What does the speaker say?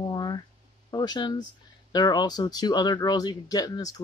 More potions. There are also two other girls you could get in this.